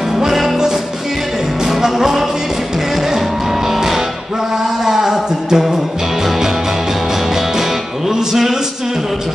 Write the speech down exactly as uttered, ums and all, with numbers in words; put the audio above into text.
Went out for some candy, along came Jim Candy, right out the door.